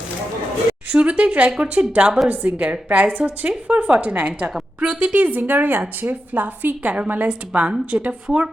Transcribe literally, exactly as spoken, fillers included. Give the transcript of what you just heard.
শুরুতেই ট্রাই করছি double Zinger, price হচ্ছে four forty nine টাকা। প্রতিটি জিঙ্গারই আছে ফ্লাফি ক্যারামেলাইজড বান, যেটা ফোর।